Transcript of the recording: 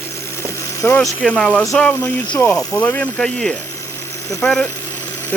Трошки налажав, ну нічого, половинка є. Тепер.